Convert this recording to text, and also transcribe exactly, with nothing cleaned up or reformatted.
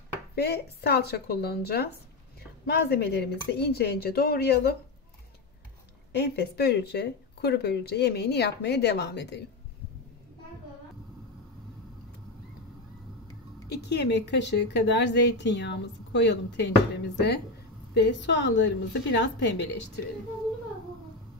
Ve salça kullanacağız. Malzemelerimizi ince ince doğrayalım. Enfes börülce, kuru börülce yemeğini yapmaya devam edelim. iki yemek kaşığı kadar zeytinyağımızı koyalım tenceremize ve soğanlarımızı biraz pembeleştirelim.